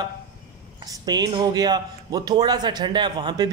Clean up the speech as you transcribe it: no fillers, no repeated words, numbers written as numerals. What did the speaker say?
Spain हो गया, वो थोड़ा सा ठंडा है, वहाँ पे।